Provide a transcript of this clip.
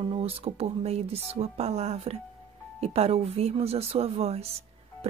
Conosco por meio de Sua palavra e para ouvirmos a Sua voz.